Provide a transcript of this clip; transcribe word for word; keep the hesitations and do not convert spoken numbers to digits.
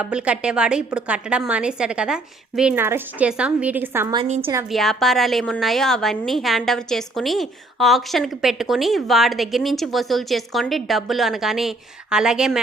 డబ్బులు కట్టేవాడు ఇప్పుడు కట్టడం మానేశాడు కదా, వీడిని అరెస్ట్ చేసాం. వీటికి సంబంధించిన వ్యాపారాలు ఏమున్నాయో అవన్నీ హ్యాండ్ ఓవర్ చేసుకుని ఆక్షన్కి పెట్టుకుని వాడి దగ్గర నుంచి వసూలు చేసుకోండి డబ్బులు అనగానే, అలాగే.